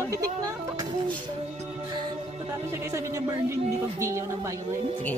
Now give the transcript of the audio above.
Pitik na ako. Natalo siya kaya sabi niya virgin, hindi pa Vio na violin. Sige.